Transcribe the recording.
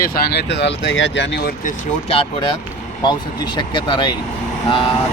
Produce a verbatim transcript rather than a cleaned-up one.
सांगायचं झालं तर ह्या जानेवारीच्या शेवटच्या आठवड्यात पावसाची शक्यता राहील. अं,